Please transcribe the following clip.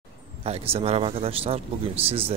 Herkese merhaba arkadaşlar. Bugün sizlere